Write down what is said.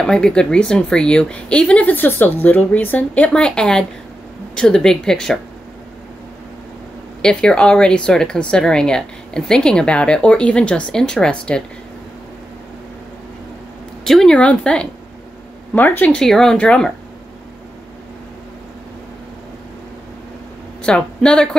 Might be a good reason for you. Even if it's just a little reason, it might add to the big picture. If you're already sort of considering it and thinking about it, or even just interested, doing your own thing, marching to your own drummer. So another quick